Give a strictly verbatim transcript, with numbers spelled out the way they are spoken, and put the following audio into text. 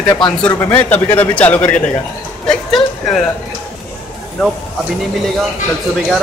पाँच सौ रुपये में तभी का तभी चालू करके देगा। चल नो, अभी नहीं मिलेगा, कल सुबह ग्यारह।